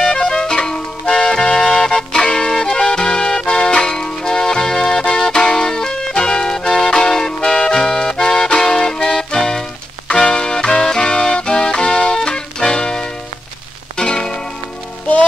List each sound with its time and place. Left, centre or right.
0.0 s music: centre
10.0 s music: left